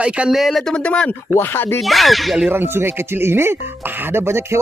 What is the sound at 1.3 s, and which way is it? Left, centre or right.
Speech, left.